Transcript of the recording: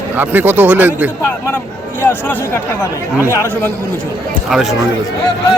আপনি কত হলে? মানে ইয়া সরাসরি কাটটা যাবে, আমি 250 ভাঙি করবো। 250 ভাঙে বেচবেন।